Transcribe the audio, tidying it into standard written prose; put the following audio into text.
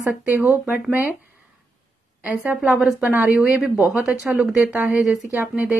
सकते हो, बट मैं ऐसा फ्लावर्स बना रही हूँ, ये भी बहुत अच्छा लुक देता है। जैसे कि आपने